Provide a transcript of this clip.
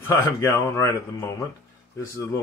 5-gallon right at the moment. This is a little